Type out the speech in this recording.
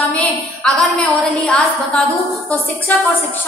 में अगर मैं ओरली आज बता दूं तो शिक्षक और शिक्षा।